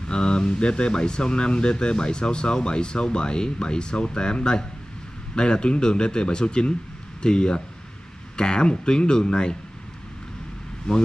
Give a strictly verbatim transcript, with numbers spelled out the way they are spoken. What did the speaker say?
Uh, đê tê bảy sáu năm, đê tê bảy sáu sáu, bảy sáu bảy, bảy sáu tám. Đây, đây là tuyến đường đê tê bảy sáu chín. Thì cả một tuyến đường này mọi người.